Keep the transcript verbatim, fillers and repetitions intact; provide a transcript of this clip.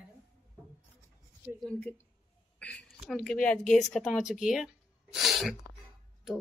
क्योंकि उनके उनके भी आज गैस ख़त्म हो चुकी है। तो।